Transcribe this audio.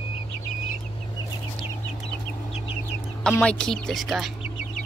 I might keep this guy.